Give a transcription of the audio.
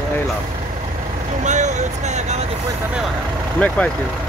Aí lá. Filmar eu descarregava depois também, ó. Como é que faz aquilo?